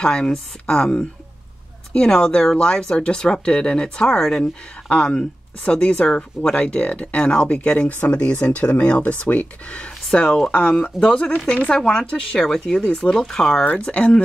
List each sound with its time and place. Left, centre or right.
0.0 s speech: centre
4.8 s speech: left
13.1 s speech: centre